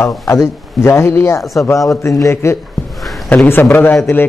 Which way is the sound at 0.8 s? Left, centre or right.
Left.